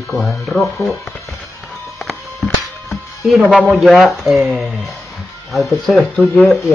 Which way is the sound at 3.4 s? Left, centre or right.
Centre.